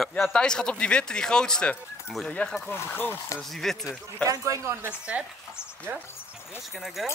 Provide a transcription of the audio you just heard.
Ja, Thijs gaat op die witte, die grootste. Mooi. Ja, jij gaat gewoon op de grootste, dat is die witte. You can going on the step. Yeah? Yes, can I go?